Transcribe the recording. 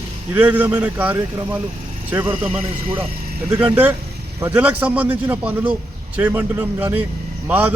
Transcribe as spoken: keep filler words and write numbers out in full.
ఇదే విధమైన కార్యక్రమాలు చేపడతామనేసి కూడా. ఎందుకంటే ప్రజలకు సంబంధించిన పనులు చేయమంటున్నాం కానీ మా.